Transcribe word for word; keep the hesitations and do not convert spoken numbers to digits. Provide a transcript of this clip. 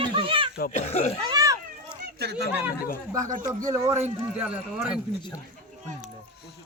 बागा टॉप गेलं, or infinity आलं आता, ओर इन्फिनिटी.